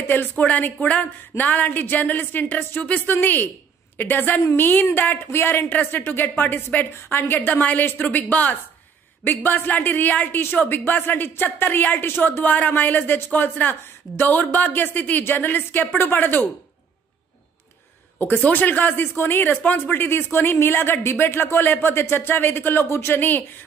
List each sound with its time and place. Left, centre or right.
0.1 s a woman's voice: left
18.2 s a woman's voice: left